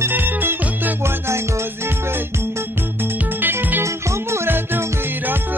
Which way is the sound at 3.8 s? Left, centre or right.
Right.